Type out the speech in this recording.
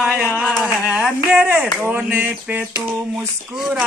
है, मेरे रोने पे तू मुस्कुरा।